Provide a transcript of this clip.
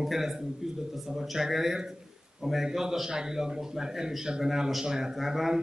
Keresztül küzdött a szabadságáért, amely gazdaságilag most már erősebben áll a saját lábán.